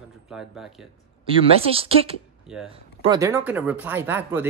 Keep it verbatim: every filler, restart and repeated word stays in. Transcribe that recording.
Haven't replied back yet. You messaged Kick? Yeah. Bro, they're not gonna reply back, bro. They